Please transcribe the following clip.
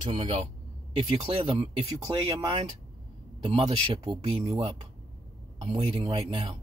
To him and go, if you clear your mind, the mothership will beam you up. I'm waiting right now.